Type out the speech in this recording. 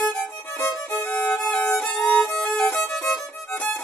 (no speech)